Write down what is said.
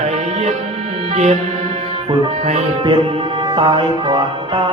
เย็นเย็น ฝึกให้เป็นตายก่อนต